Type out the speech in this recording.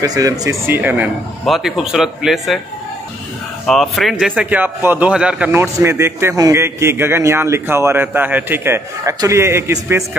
Space agency CNN। बहुत ही खूबसूरत place है। फ्रेंड, जैसे कि आप 2000 का नोट्स में देखते होंगे कि गगनयान लिखा हुआ रहता है, ठीक है। एक्चुअली ये एक स्पेस।